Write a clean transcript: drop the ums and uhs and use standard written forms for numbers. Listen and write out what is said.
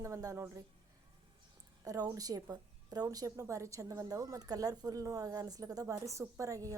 ಬಂದಾವ ನೋಡ್ರಿ. ರೌಂಡ್ ಶೇಪ್ನು ಭಾರಿ ಚಂದ ಬಂದವು ಮತ್ತು ಕಲರ್ಫುಲ್ನು ಅನಿಸ್ಲಿಕತ್ತಾವ, ಭಾರಿ ಸೂಪರ್ ಆಗಿ.